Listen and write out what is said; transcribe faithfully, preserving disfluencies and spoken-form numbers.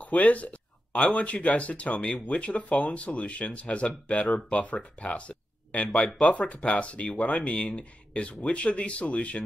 Quiz. I want you guys to tell me which of the following solutions has a better buffer capacity. And by buffer capacity, what I mean is which of these solutions